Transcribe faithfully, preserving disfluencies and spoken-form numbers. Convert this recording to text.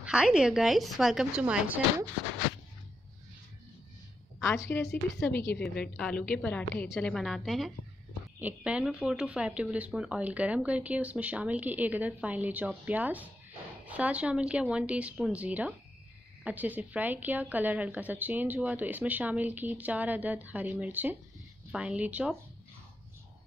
Hi there guys, welcome to my channel. आज की recipe सभी की फेवरेट आलू के पराठे, चले बनाते हैं। एक पैन में four to five tablespoon oil गरम करके उसमें शामिल की एक अदद फाइनली चॉप प्याज, साथ शामिल किया वन टीस्पून ज़ीरा। अच्छे से फ्राई किया, कलर हल्का सा चेंज हुआ तो इसमें शामिल की चार अदद हरी मिर्चें फाइनली चॉप।